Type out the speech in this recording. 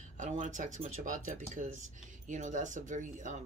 I don't want to talk too much about that because, you know, that's a very